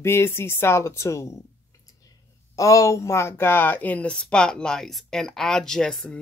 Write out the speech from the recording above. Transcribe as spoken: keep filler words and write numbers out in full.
Busy Solitude. Oh my God, in the spotlights. And I just